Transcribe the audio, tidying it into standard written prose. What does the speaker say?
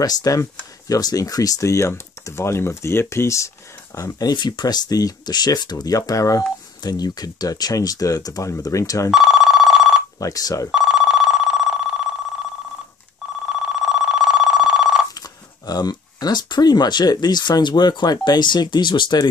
Press them, you obviously increase the volume of the earpiece, and if you press the shift or the up arrow, then you could change the volume of the ringtone, like so. And that's pretty much it. These phones were quite basic. These were state of